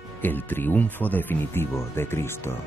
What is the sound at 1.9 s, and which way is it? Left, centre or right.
Speech, left.